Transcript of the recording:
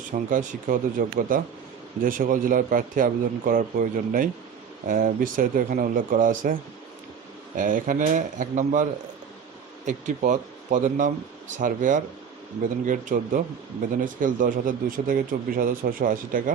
সংখ্যা, শিক্ষাগত যোগ্যতা, যে সকল জেলার প্রার্থী আবেদন করার প্রয়োজন নেই, বিস্তারিত এখানে উল্লেখ করা আছে। এখানে 1 নম্বর একটি পদ, পদের নাম সার্ভেয়ার, বেতন গ্রেড 14, বেতন স্কেল 10,200 থেকে 24,680 টাকা।